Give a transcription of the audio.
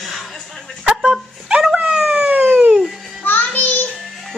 Up, up, and away! Mommy!